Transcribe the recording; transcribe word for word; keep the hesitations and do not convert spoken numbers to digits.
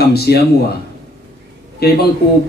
Kam siamua ke bang pu.